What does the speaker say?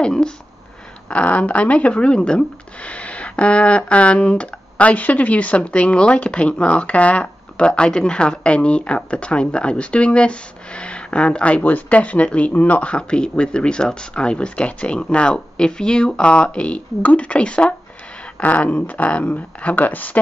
Pens, and I may have ruined them. And I should have used something like a paint marker, but I didn't have any at the time that I was doing this, and I was definitely not happy with the results I was getting. Now, if you are a good tracer and have got a